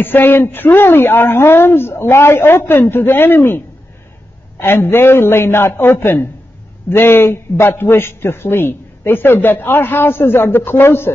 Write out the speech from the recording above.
Saying, truly our homes lie open to the enemy. And they lay not open, they but wished to flee. They said that our houses are the closest.